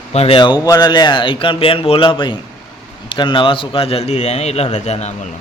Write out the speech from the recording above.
પણ રહેવું પડે લે. એકણ બેન બોલે પછી કે નવા છોકરા જલ્દી રહે ને એટલે રજા ના મળે.